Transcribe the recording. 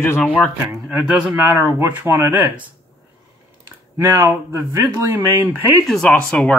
Isn't working. It doesn't matter which one it is. Now, the Videly main page is also